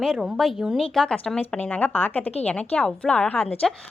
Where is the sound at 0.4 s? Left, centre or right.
Centre.